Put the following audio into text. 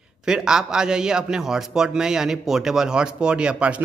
फिर आप आ जाइए अपने हॉटस्पॉट में, यानी पोर्टेबल हॉटस्पॉट या पर्सनल।